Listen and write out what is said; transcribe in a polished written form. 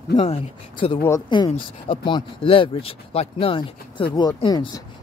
None till the world ends. Up on leverage like none till the world ends.